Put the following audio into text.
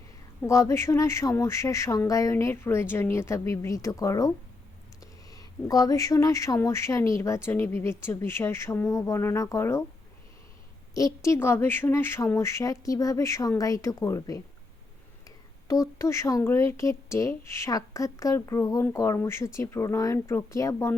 গবেষণা সমস্যা সংজ্ঞায়নের প্রয়োজনীয়তা বিবৃত করো। গবেষণা সমস্যা নির্বাচনে বিবেচ্য বিষয়সমূহ বর্ণনা করো। একটি গবেষণা সমস্যা কিভাবে সংজ্ঞায়িত করবে? তথ্য সংগ্রহের ক্ষেত্রে সাক্ষাৎকার গ্রহণ কর্মসূচি প্রণয়ন প্রক্রিয়া বর্ণনা।